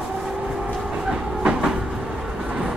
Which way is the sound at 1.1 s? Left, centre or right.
Centre.